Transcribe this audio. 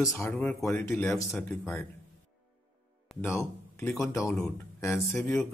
Hardware Quality Lab certified. Now click on download and save your.